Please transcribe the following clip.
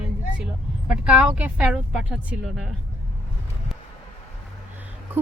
দিচ্ছিল, বাট কাউকে ফেরত পাঠাচ্ছিল না। খুব।